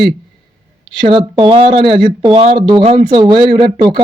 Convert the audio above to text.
शरद पवार आणि अजित पवार दोघांचं वैर एवढ्या टोका.